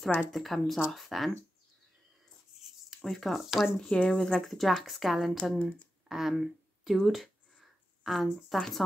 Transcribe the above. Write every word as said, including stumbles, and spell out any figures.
Thread that comes off then. We've got one here with like the Jack Skellington um, dude, and that's